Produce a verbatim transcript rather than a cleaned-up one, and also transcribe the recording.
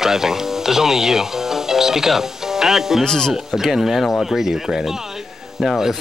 Driving. There's only you. Speak up. And this is, again, an analog radio, granted. Now, if